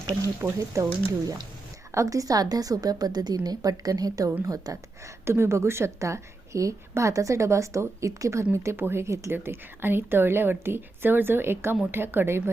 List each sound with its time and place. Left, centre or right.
0.4 s a woman's voice: right
1.9 s a woman's voice: right
5.2 s a woman's voice: right